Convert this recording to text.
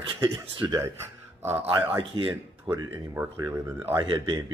Yesterday, I can't put it any more clearly than I had Bambi.